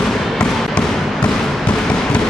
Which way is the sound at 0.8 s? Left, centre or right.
Left.